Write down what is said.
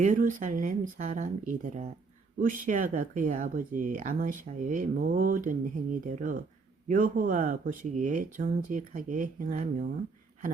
예루살렘 사람이더라. 웃시야가 그의 아버지 아마샤의 모든 행위대로 여호와 보시기에 정직하게 행하며.